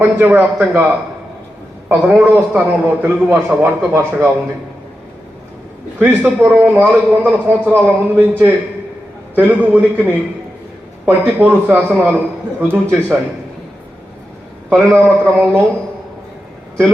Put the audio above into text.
ప్రపంచవ్యాప్తంగా 13వ స్థానంలో తెలుగు భాష వాడుక భాషగా ఉంది. క్రీస్తు పూర్వం 400 సంవత్సరాల ముందు నుంచే తెలుగు ఉనికిని పట్టిపోలు శాసనాలు రుజువు చేశాయి. పరిణామ క్రమంలో తెలుగు.